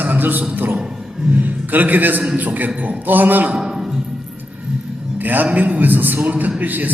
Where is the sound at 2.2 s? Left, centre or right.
Right.